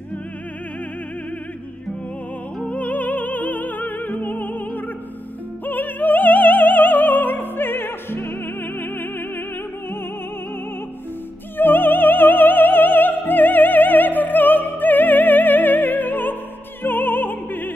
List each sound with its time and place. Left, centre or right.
2.6 s music: left
5.7 s opera: left
8.7 s music: left
11.5 s opera: left
16.8 s music: left